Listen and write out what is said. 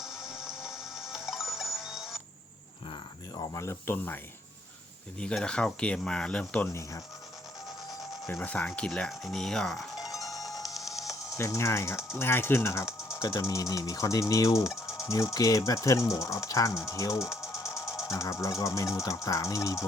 นี่ออกมาเริ่มต้นใหม่ ทีนี้ก็จะเข้าเกมมาเริ่มต้นนี่ครับ เป็นภาษาอังกฤษแล้ว ทีนี้ก็ เล่นง่ายครับ ง่ายขึ้นนะครับ ก็จะมีนี่มี continue new game battle mode option help นะครับ แล้วก็เมนูต่างๆ นี่มี